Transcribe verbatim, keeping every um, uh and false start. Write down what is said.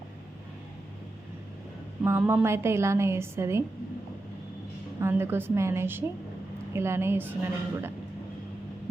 మా అమ్మమ్మ అయితే ఇలానే చేస్తుంది, అందుకోసమే అనేసి ఇలానే చేస్తున్నాను నేను కూడా.